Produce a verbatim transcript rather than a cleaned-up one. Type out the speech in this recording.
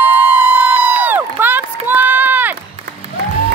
Bomb Squad!